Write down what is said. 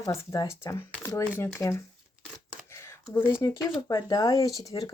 У вас вдасться. Близнюки. У близнюків випадає четвірка.